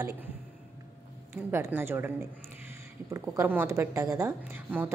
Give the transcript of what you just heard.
పెడుతున్నా చూడండి. ఇప్పుడు కుక్కర్ మూత పెట్టా కదా, మూత.